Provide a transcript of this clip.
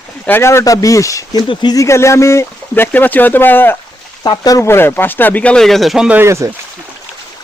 11টা 20, কিন্তু ফিজিক্যালি আমি দেখতে পাচ্ছি হয়তো বা 4টার উপরে, 5টা, বিকাল হয়ে গেছে, সন্ধ্যা হয়ে গেছে।